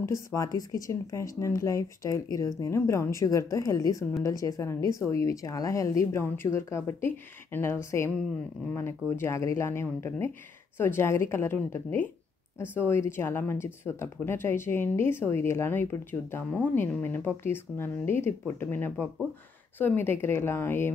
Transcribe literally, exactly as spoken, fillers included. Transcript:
To Swathi's kitchen fashion and lifestyle. ఈరోజు నేను brown షుగర్తో healthy సున్నుండలు చేశానండి. సో ఇవి చాలా healthy brown sugar కాబట్టి అండ్ సేమ్ మనకు జాగరీలానే ఉంటుంది. So jaggery colour ఉంటుంది. సో ఇది చాలా మంచిది. సో తప్పకుండా ట్రై చేయండి. సో ఇది ఎలానో ఇప్పుడు చూద్దాము. నేను మినపప్పు తీసుకున్నానండి. ఇది పొట్టు మినపప్పు. సో మీ దగ్గర ఎలా ఏ